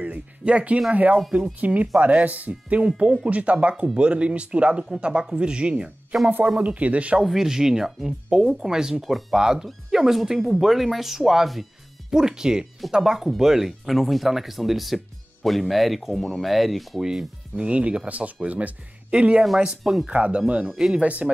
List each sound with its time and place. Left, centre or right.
0.0 s speech: right
6.1 s speech: centre
6.6 s speech: right
7.2 s speech: centre
17.0 s speech: centre
17.6 s speech: right
19.8 s speech: centre
20.1 s speech: right